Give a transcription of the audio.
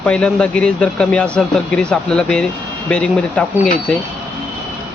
पहिल्यांदा ग्रीस जर कमी असेल तर ग्रीस आपल्याला बेरिंगमध्ये टाकून घ्यायचं आहे.